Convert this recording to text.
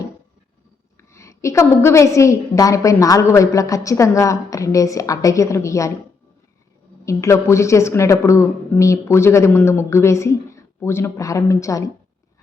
ఇక ముగ్గు వేసి దానిపై నాలుగు వైపులా ఖచ్చితంగా రెండేసి అడ్డగీతలు గీయాలి. ఇంట్లో పూజ చేసుకునేటప్పుడు మీ పూజ గది ముందు ముగ్గు వేసి పూజను ప్రారంభించాలి.